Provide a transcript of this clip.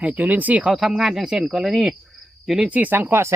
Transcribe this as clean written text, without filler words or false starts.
ให้จุลินทรีย์เขาทำงานอย่างเช่น กรณีจุลินทรีย์สังเคราะห์แส